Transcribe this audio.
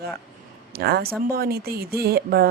ಸಂಭವನೀಯತೆ ಇದೆ.